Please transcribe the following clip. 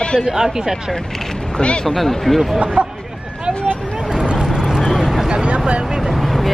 Because of architecture. Because sometimes it's beautiful.